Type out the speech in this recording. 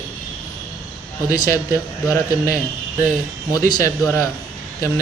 મોદી સાહેબ દ્વારા તેમને.